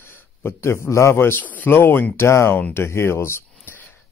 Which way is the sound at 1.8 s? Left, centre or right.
Left.